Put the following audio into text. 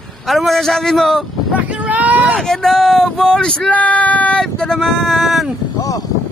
Ano masasabi mo? Rock and roll! Rock and roll! Ball is life na naman! Oh.